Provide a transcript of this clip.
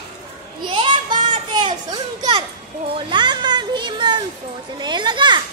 ये बातें सुनकर भोला मन ही मन सोचने लगा।